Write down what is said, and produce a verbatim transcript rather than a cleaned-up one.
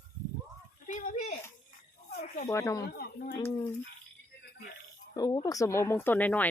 พี่มาพี่ บัวนม อืม โอ้ผักสมโอมงต้นน้อยๆ